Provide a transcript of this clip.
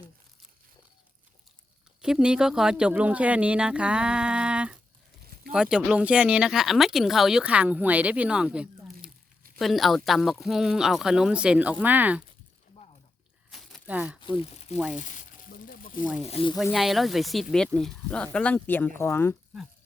คลิปนี้ก็ขอจบลงแค่นี้นะคะ ขอจบลงแค่นี้นะคะอ่ะมากินข้าวอยู่ข้างห้วยได้อพี่น้องพี่ เพิ่นเอาตำบักฮุงเอาขนมเส้นออกมา จ้าคุณห่วย ห่วย อันนี้พ่อใหญ่เราไปซีดเบ็ดนี่เรากำลังเตรียมของ